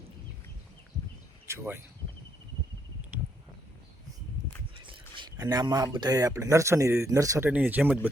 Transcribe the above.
જોવાય. અને આમાં બધા આપણે નર્સરીની જેમ જ.